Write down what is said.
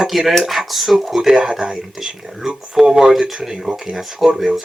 하기를 학수고대하다 이런 뜻입니다. Look forward to는 이렇게 그냥 숙어로 외우세요.